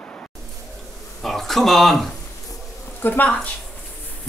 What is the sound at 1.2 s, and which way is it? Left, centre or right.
Speech, centre.